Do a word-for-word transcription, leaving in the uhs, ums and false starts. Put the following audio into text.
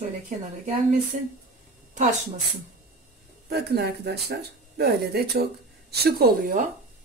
Şöyle kenara gelmesin, taşmasın. Bakın arkadaşlar, böyle de çok şık oluyor.